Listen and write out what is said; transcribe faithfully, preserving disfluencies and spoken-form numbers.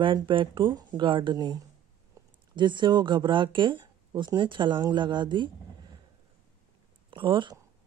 Went back to gardening. जिससे वो घबरा के उसने छलांग लगा दी और।